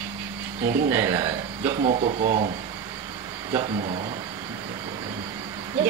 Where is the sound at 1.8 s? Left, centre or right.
Right.